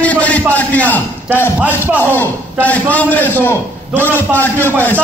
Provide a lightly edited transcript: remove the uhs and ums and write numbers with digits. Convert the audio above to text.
बड़ी पार्टियां, चाहे भाजपा हो चाहे कांग्रेस हो, दोनों पार्टियों को ऐसा।